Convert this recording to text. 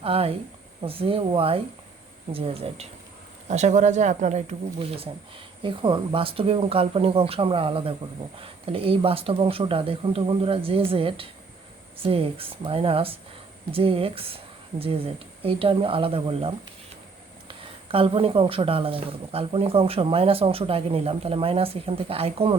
I J Y J Z. আশা করা যায় আপনারা এটুকু বুঝেছেন। এখন বাস্তব এবং কাল্পনিক অংশ আমরা আলাদা করব। তাহলে এই বাস্তব অংশটা দেখুন তো বন্ধুরা, J Z J X minus J X J Z, এইটা আমি আলাদা করলাম। কাল্পনিক অংশটা আলাদা করব। কাল্পনিক অংশ মাইনাস অংশটা আগে নিলাম, তাহলে মাইনাস এখান থেকে I common.